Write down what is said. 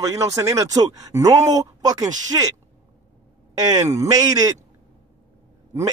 You know what I'm saying? They done took normal fucking shit and made it,